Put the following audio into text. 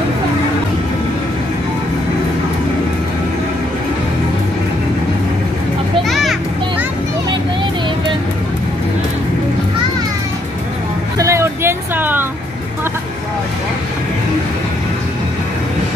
Sila audience ah.